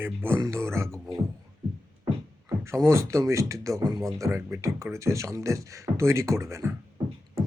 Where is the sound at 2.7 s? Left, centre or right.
Right.